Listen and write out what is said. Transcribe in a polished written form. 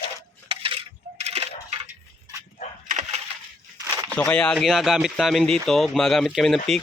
So kaya ang ginagamit namin dito, gumagamit kami ng pick.